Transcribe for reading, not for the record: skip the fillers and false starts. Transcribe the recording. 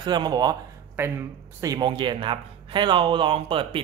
เครื่องมาบอกว่าเป็น4โมงเย็นนะครับ ให้เราลองเปิดปิด